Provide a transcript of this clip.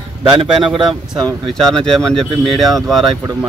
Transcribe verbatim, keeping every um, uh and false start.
దానిపైన కూడా విచారణ చేయమని చెప్పి మీడియా ద్వారా ఇప్పుడు.